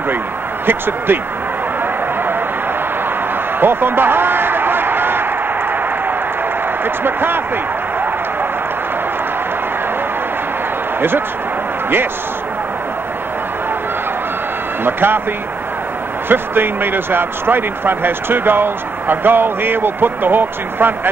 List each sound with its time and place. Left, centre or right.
0.7 s speech: right
3.5 s a sound: right
6.8 s speech: right
11.0 s a man's voice: right
14.9 s speech: right
16.3 s speech: right